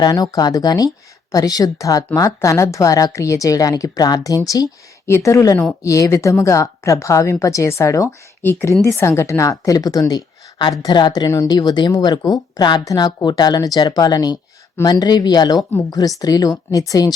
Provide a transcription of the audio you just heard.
ద్వారానో కాదుగాని పరిశుద్ధాత్మ తన ద్వారా క్రియ చేయడానికి ప్రార్థించి ఇతరులను ఏ విధముగా ప్రభావింపజేశాడో ఈ క్రింది సంఘటన తెలుపుతుంది. అర్ధరాత్రి నుండి ఉదయం వరకు ప్రార్థనా కూటాలను జరపాలని మన్రేవియాలో ముగ్గురు స్త్రీలు నిశ్చయించుకున్నారు.